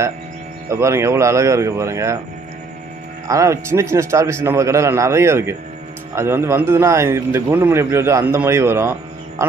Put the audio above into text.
பாருங்கள் எவ்வளோ அழகாக இருக்குது பாருங்கள். ஆனால் சின்ன சின்ன ஸ்டார் ஃபிஷ் நம்ம கடையில் நிறைய இருக்குது. அது வந்து வந்ததுன்னா இந்த குண்டு மணி எப்படி வருதோ அந்த மாதிரி வரும். ஆனால்.